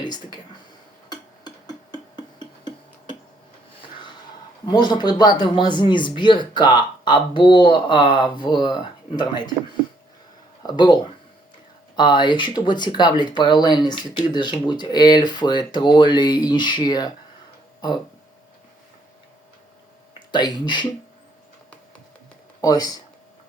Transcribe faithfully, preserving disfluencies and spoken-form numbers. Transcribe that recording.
Можна придбати в магазині "Збірка" або а, в інтернеті. Бро, а якщо тебе цікавлять паралельні світи, де живуть ельфи, тролі, інші а, та інші. Ось.